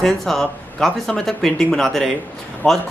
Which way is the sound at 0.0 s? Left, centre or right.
Centre.